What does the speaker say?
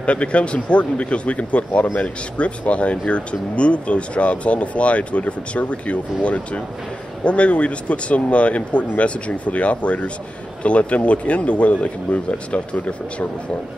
That becomes important because we can put automatic scripts behind here to move those jobs on the fly to a different server queue if we wanted to. Or maybe we just put some important messaging for the operators to let them look into whether they can move that stuff to a different server farm.